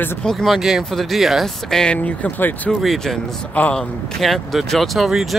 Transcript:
It's a Pokemon game for the DS, and you can play two regions. The Johto region.